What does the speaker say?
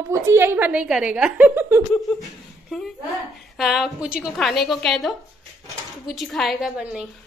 पूछी यही बार नहीं करेगा। हाँ, पूछी को खाने को कह दो, पूछी खाएगा पर नहीं।